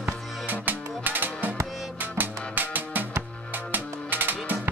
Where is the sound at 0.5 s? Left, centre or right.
Right.